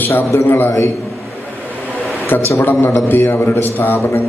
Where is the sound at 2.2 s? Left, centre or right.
Left.